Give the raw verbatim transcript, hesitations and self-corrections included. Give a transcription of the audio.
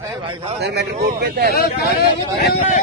Sir matter court में sir.